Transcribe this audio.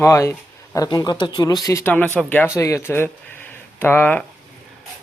হয়। আর এখনকার তো চুলোর সিস্টেম না, সব গ্যাস হয়ে গেছে। তা।